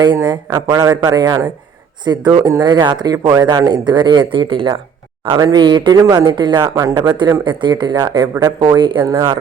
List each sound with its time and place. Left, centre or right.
0.0 s speech: centre